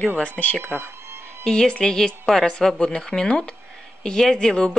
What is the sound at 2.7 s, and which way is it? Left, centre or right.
Speech, centre.